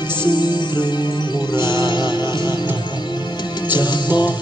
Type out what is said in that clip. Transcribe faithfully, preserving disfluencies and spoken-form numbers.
ซึ้งตรึงอุรา จะบอก